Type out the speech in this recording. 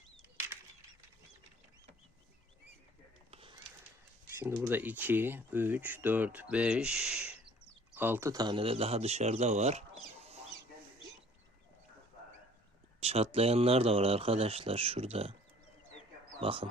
Şimdi burada 2, 3, 4, 5, 6 tane de daha dışarıda var. Çatlayanlar da var arkadaşlar şurada. Bakın.